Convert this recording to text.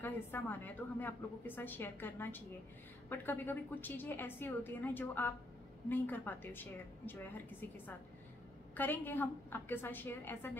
का हिस्सा माना है, तो हमें आप लोगों के साथ शेयर करना चाहिए। बट कभी कभी कुछ चीज़ें ऐसी होती है ना जो आप नहीं कर पाते हो शेयर जो है हर किसी के साथ। करेंगे हम आपके साथ शेयर, ऐसा।